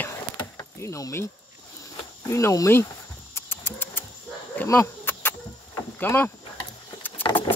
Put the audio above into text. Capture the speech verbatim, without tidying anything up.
You know me. You know me. Come on. Come on.